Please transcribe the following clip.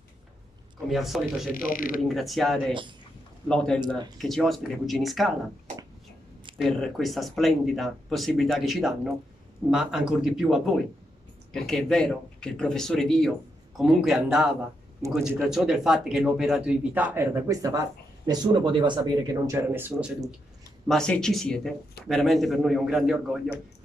Come al solito c'è d'obbligo ringraziare l'hotel che ci ospita, i Cugini Scala, per questa splendida possibilità che ci danno, ma ancora di più a voi, perché è vero che il professore Dio comunque andava in considerazione del fatto che l'operatività era da questa parte, nessuno poteva sapere che non c'era nessuno seduto, ma se ci siete, veramente per noi è un grande orgoglio.